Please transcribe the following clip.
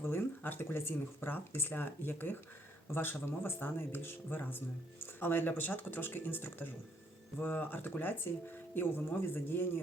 Хвилин артикуляційних вправ, після яких ваша вимова стане більш виразною. Але для початку трошки інструктажу. В артикуляції і у вимові задіяні